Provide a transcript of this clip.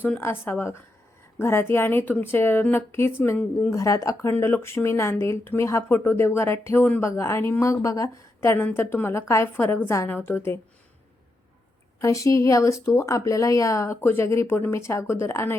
असावा घरात. आणि तुमचे नक्कीच घरात अखंड लक्ष्मी नांदेल. तुम्ही हा फोटो देवघरात ठेवून बघा आणि मग बघा त्यानंतर तुम्हाला काय फरक जाणवतो ते. अशी ह्या वस्तू आपल्याला या कोजागिरी पौर्णिमेच्या अगोदर आणायची.